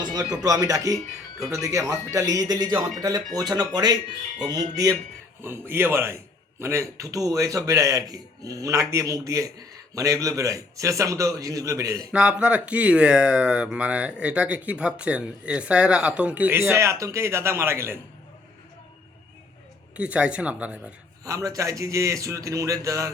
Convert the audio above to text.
সঙ্গে টোটো আমি ডাকি, টোটো থেকে হসপিটাল নিয়ে যেতে নিয়ে হসপিটালে পৌঁছানোর পরেই ও মুখ দিয়ে ইয়ে বাড়ায়, মানে থুতু এইসব বেরায় আর কি, নাক দিয়ে মুখ দিয়ে মানে এগুলো বেরোয়, শ্লেষ্মার মতো জিনিসগুলো বেরিয়ে যায়। না, আপনারা কি মানে এটাকে কি ভাবছেন, এসআইয়ের আতঙ্কে কি? এসআই আতঙ্কেই দাদা মারা গেলেন। কি চাইছেন আপনারা এবার? আমরা চাইছি যে এসেছিলো তৃণমূলের দাদা।